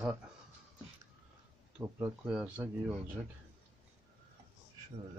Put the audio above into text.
Toprak koyarsak iyi olacak. Şöyle.